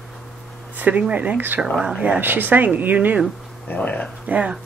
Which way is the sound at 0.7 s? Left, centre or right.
Right.